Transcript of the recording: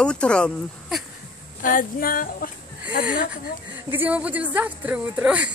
Утром. Одна. Где мы будем завтра утром?